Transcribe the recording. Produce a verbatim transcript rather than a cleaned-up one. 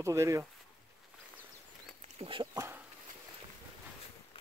外出るよ。よいしょ。